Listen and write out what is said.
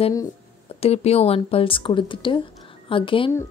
தென் திருப்பியும் one pulse கொடுத்துட்டு again.